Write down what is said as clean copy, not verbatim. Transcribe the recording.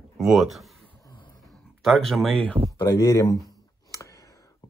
Вот. Также мы проверим.